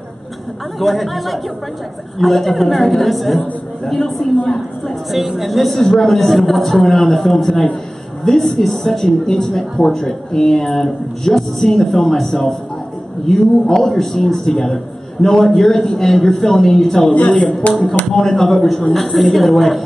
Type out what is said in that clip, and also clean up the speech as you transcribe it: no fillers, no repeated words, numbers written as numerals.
Go ahead. I like your French accent. You like I do an American accent. Have you not seen my Flex? See, and this is reminiscent of what's going on in the film tonight. This is such an intimate portrait, and just seeing the film myself, all of your scenes together. Noah, you're at the end, you're filling in, you tell a really important component of it, which we're not going to give it away.